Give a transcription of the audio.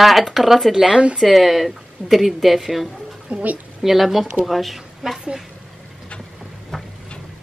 عاد قررت هاد العام ديري يديها فيهم. Oui. يلا bon courage. Merci.